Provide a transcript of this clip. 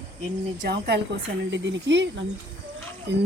ఎన్ని జామకాయలు కోసానండి దీనికి.